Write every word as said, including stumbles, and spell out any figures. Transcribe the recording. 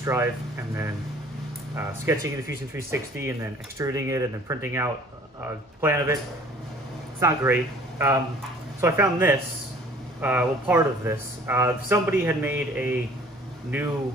Drive and then uh, sketching it in Fusion three sixty and then extruding it and then printing out a plan of it. It's not great. Um, so I found this, uh, well, part of this. Uh, somebody had made a new